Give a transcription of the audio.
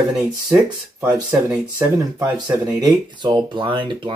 786, 5787, and 5788. It's all blind, blind.